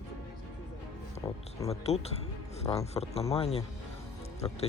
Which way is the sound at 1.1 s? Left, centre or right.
Centre.